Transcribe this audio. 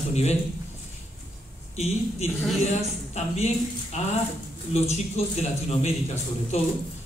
Nivel y dirigidas también a los chicos de Latinoamérica sobre todo.